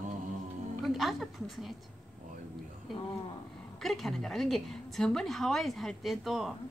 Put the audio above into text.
그게 아주 풍성했죠. 아이고야. 예. 그렇게 하는 거라. 그게 전번에 하와이에서 할 때도.